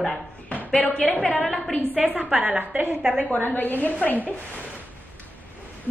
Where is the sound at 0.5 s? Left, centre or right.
Left.